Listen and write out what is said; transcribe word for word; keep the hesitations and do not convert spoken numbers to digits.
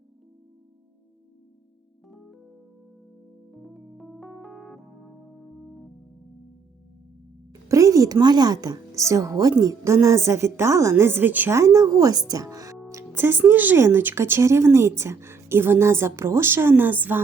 Привіт, малята! Сьогодні до нас завітала незвичайна гостя. Це сніжиночка-чарівниця, і вона запрошує нас з вами.